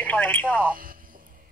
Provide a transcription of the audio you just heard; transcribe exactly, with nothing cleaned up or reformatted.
Por eso.